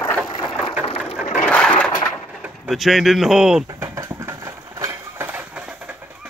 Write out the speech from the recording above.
The chain didn't hold.